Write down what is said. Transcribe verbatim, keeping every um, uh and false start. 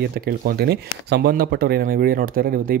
ಅಂತ ಕೇಳ್ಕೊತೀನಿ. ಸಂಬಂಧಪಟ್ಟವ್ರು ಏನಾದ್ರು ವೀಡಿಯೋ ನೋಡ್ತಾರೆ, ನೀವು.